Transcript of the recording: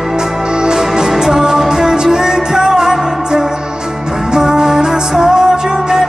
어떻게 지켜왔는데 얼마나 소중했는데.